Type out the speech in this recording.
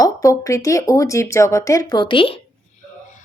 প্রকৃতি ও জীবজগতের প্রতি।